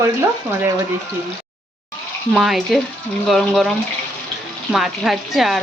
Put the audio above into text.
করলো তোমাদের একবার দেখিয়ে দিই। মা এই যে গরম গরম মাছ ভাজছে, আর।